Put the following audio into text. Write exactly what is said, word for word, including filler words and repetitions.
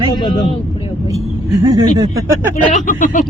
ઉપડ્યો ભાઈ, ઉપડ્યો.